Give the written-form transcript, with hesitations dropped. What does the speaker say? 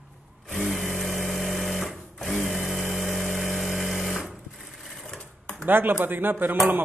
பேக்கில் பார்த்தீங்கன்னா பெரும்பாலும் நம்ம